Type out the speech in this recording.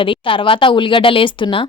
తర్వాత ఉల్లిగడ్డలు వేస్తున్నా.